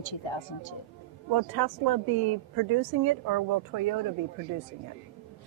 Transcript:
2002. Will Tesla be producing it or will Toyota be producing it?